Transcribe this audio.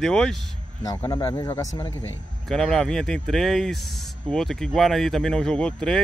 De hoje? Não, Canabravinha jogar semana que vem. Canabravinha tem 3, o outro aqui, Guarani, também não jogou 3.